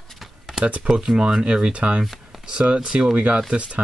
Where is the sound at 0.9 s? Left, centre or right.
Right.